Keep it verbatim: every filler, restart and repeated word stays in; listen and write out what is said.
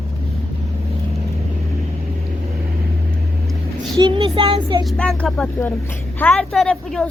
Şimdi sen seç, ben kapatıyorum. Her tarafı göster.